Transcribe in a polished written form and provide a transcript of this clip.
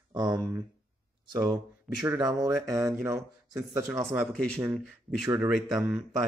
So be sure to download it, and you know, since it's such an awesome application, be sure to rate them 5